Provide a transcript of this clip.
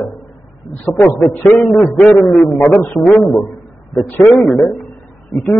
Suppose the child is there in the mother's womb, the child, it